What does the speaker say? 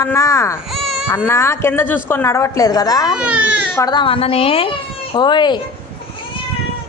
అన్నా అన్నా కింద చూసుకొని నడవట్లేదు కదా, కొడదాం అన్నని. ఓయ్.